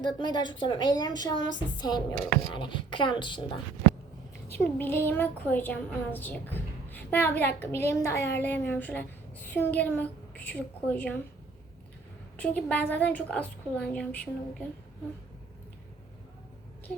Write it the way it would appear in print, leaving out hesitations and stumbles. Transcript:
Dağıtmayı daha çok seviyorum. Ellerim şey olmasını sevmiyorum yani. Krem dışında. Şimdi bileğime koyacağım azıcık. Veya bir dakika, bileğimi de ayarlayamıyorum. Şöyle süngerime küçük koyacağım. Çünkü ben zaten çok az kullanacağım şimdi bugün.